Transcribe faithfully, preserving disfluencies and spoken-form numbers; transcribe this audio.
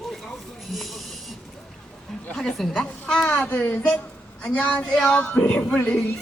하겠습니다. 하나, 둘, 셋. 안녕하세요. 블링블링.